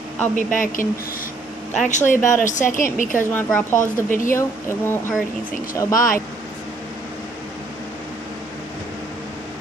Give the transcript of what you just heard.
I'll be back in actually about a second because whenever I pause the video, it won't hurt anything. So bye.